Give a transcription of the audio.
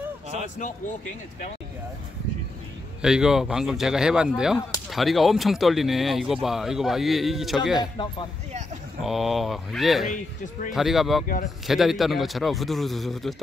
So it's not walking, it's balancing. 야, 이거 방금 제가 해봤는데요. 다리가 엄청 떨리네. 이거 봐, 이거 봐. 이게 저게 Not fun. 이게 Breathe, just breathe. 다리가 막 개다리 떠는 것처럼 후두후두후두.